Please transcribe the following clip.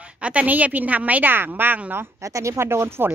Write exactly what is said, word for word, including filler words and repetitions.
แล้วตอนนี้ยายพินทำไม้ด่างบ้างเนาะแล้วตอนนี้พอโดนฝน